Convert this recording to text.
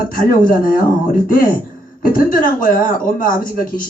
달려오잖아요. 어릴 때 든든한 거야. 엄마 아버지가 계시.